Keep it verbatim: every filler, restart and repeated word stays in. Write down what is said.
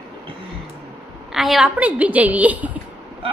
આ એ આપણે જ ભીજાવીએ.